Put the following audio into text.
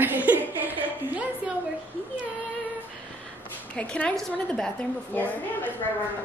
Yes, you all, we're here. Okay, can I just run to the bathroom before? Yes, ma'am. It's right around the